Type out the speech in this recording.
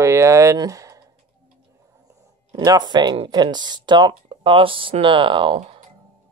Nothing can stop us now.